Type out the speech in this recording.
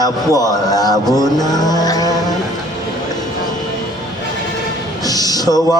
পলাবো না। শোভা।